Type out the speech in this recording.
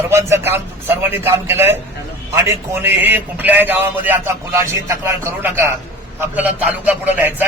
सर्वांचं काम, सर्वांनी काम केलंय आणि कोणीही कुठल्याही गावामध्ये आता कुणाशी तक्रार करू नका. आपल्याला तालुका पुढे न्यायचा.